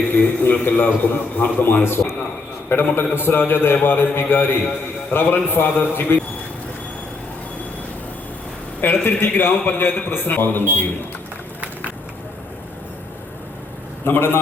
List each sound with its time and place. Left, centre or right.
0.1 s a man's voice: left
1.8 s a man's voice: left
5.6 s a man's voice: left
6.1 s a man's voice: left
8.8 s a man's voice: left
14.0 s a man's voice: left